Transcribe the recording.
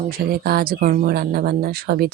সংসারে কাজকর্ম, রান্নাবান্না সবই।